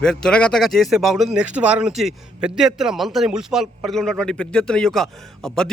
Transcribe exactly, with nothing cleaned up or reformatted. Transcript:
త్వరగతగా చేస్తే బాగుంటుంది. నెక్స్ట్ వారం నుంచి పెద్ద ఎత్తున మంథని మున్సిపల్ పరిధిలో ఉన్నటువంటి పెద్ద ఎత్తున ఈ యొక్క బద్ది.